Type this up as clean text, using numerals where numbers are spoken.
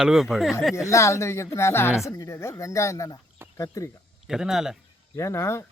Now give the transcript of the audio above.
அழுவ பார்க்கலாம். அது எல்லாம் அளந்து வைக்கிறதுனால அரசன் கிடையாது, வெங்காயம் தானே. கத்திரிக்காய். எதனால? ஏன்னா.